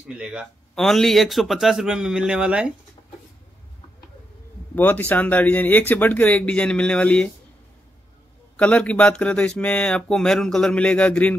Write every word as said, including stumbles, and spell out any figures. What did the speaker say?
मिलेगा। ओनली एक सौ पचास रुपये में मिलने वाला है। बहुत ही शानदार डिजाइन, एक से बढ़कर एक डिजाइन मिलने वाली है। कलर की बात करें तो इसमें आपको मैरून कलर मिलेगा, ग्रीन।